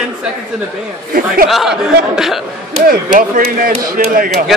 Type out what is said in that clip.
10 seconds in advance. Like, Yeah, buffering that shit like a.